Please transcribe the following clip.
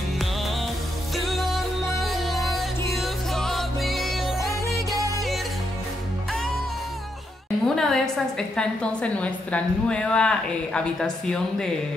En una de esas está entonces nuestra nueva habitación de